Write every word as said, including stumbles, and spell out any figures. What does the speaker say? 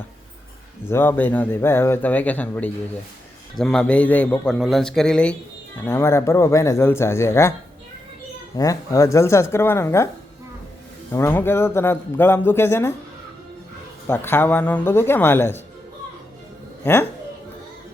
જવાબ ન દે ભાઈ. હવે તો વેકેશન પડી ગયું છે, જમવા બેસી જાય, બપોરનું લંચ કરી લઈ. અને અમારા પર્વભાઈને જલસા છે કા? હે, હવે જલસા જ કરવાના ને કા? હમણાં શું કહેતો, તને ગળામાં દુખે છે ને, તો આ ખાવાનું ને બધું કેમ હાલે છે? હે?